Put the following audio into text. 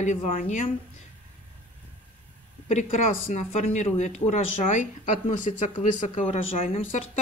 Поливанием. Прекрасно формирует урожай, относится к высокоурожайным сортам.